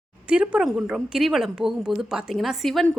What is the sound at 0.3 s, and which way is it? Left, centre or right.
Speech, right.